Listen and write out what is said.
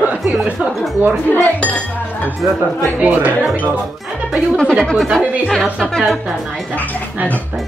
Julius alkoi kuoria. Ei sitä tarvitse kuoria. Näytäpä Jussille, kuinka hyvin se osaa käyttää näitä. Näytäpä.